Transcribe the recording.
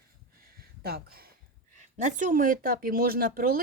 Так, на цьому етапі можна пролити.